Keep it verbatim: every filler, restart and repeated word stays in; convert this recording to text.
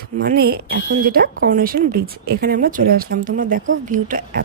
মানে এখন যেটা করোনেশন ব্রিজ, এখানে আমরা চলে আসলাম। তোমরা দেখো ভিউটা।